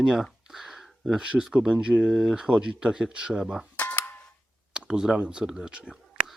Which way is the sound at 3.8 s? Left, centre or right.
Left.